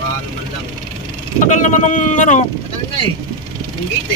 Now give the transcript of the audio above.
Ano man lang. Tagal naman nung ano. Tagal na eh. Yung gate.